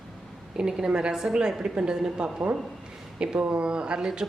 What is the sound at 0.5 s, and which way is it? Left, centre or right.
A woman's voice, centre.